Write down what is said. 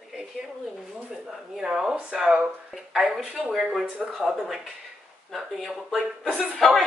Like I can't really move in them, you know? So like, I would feel weird going to the club and like not being able, like this is how I